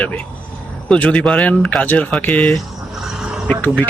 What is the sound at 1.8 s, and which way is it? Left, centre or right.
Speech, left.